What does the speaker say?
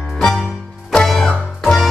(no speech)